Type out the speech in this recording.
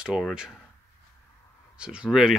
Storage. So it's really